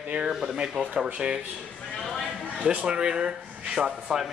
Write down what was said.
There, but it made both cover saves. This Land Raider shot the 5.